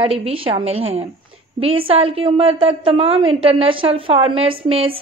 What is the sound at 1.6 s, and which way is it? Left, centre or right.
A woman's voice, right.